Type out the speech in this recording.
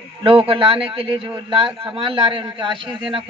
लोगों को लाने के लिए जो सामान ला रहे हैं उनके आशीष देना।